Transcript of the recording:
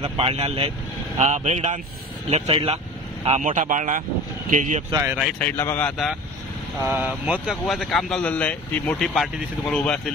आता पाळणे आले आहेत. हा break dance left साईडला, हा मोठा पाळणा KGFचा आहे. राईट साईडला बघा आता मौत का कुवाचं काम चालू झालेलं आहे. ती मोठी पार्टी दिसते तुम्हाला उभं असलेली.